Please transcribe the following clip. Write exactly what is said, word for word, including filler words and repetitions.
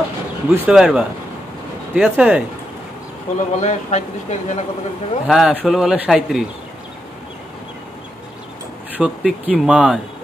বুঝতে পারবা, ঠিক আছে? ষোলো বলে সাঁইত্রিশ কেজি না কত কেজি? হ্যাঁ, ষোলো বলে সাঁইত্রিশ। সত্যি কি মার।